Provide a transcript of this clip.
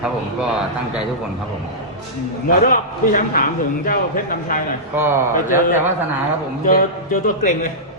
ครับผมก็ตั้งใจทุกคนครับผม มวยรอบพี่แชมป์ถามถึงเจ้าเพชรนำชัยหน่อย ก็แล้วแต่วาสนาครับผม เจอตัวเก่งเลย